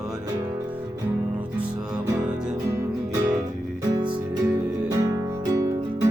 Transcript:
Unutamadım gitti.